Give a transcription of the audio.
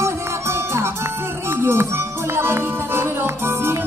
De la cueca, Cerrillos, con la bolita número